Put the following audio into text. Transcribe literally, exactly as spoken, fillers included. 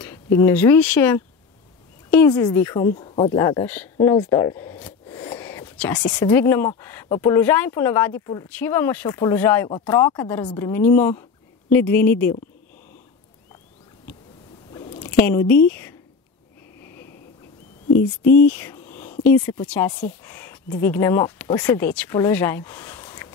Dvigneš višje in z izdihom odlagaš navzdol. Počasi se dvignemo v položaj in ponavadi počivamo še v položaju otroka, da razbremenimo ledveni del. En vdih, izdih in se počasi dvignemo v sedeč položaj.